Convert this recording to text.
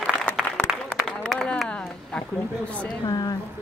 Ah voilà, a connu Poussel. Ouais.